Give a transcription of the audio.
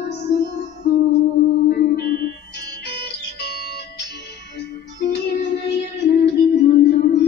Puso ko. Kaya ngayon laging gulo.